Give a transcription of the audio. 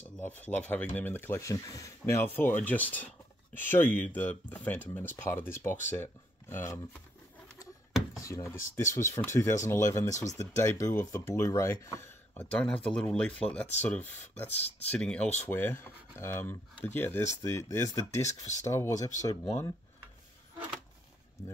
I love, love having them in the collection. Now, I thought I'd just show you the Phantom Menace part of this box set. You know, this was from 2011. This was the debut of the Blu-ray. I don't have the little leaflet. That's sitting elsewhere. But yeah, there's the disc for Star Wars Episode 1. And